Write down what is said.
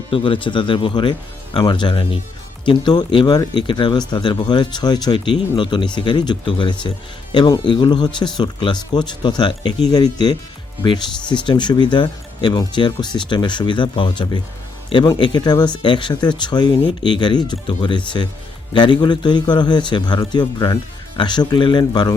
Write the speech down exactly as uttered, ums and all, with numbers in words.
যুক্ত করেছে তাদের বহরে আমার জানা নেই, কিন্তু এবার একে ট্রাভেলস তাদের বহরে ছয় ছয়টি নতুন এসি গাড়ি যুক্ত করেছে এবং এগুলো হচ্ছে sweet class coach তথা একই গাড়িতে বেড সিস্টেম সুবিধা এবং চেয়ার কোচ সিস্টেমের সুবিধা পাওয়া যাবে। এবং একে ট্রাভেলস একসাথে ছয় ইউনিট এই গাড়ি যুক্ত করেছে। গাড়িগুলি তৈরি করা হয়েছে ভারতীয় ব্র্যান্ড অশোক লেল্যান্ড বারো।